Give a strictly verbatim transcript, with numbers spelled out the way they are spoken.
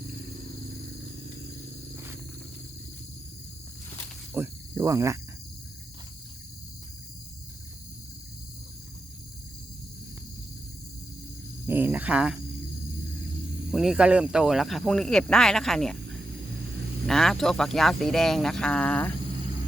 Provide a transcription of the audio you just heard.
โอ้ยร่วงละ นี่นะคะ พรุ่งนี้ก็เริ่มโตแล้วค่ะพรุ่งนี้เก็บได้แล้วค่ะเนี่ย นะถั่วฝักยาวสีแดงนะคะ